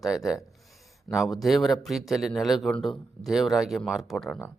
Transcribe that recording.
ಇದೆ. ನಾವು ದೇವರ ಪ್ರೀತಿಯಲ್ಲಿ ನೆಲೆಗೊಂಡು ದೇವರಾಗಿ ಮಾರ್ಪಡೋಣ.